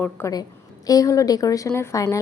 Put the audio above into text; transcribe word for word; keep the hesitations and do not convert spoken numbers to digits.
করে। এই হলো ডেকোরেশনের ফাইনাল।